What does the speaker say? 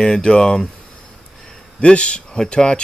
And this Hitachi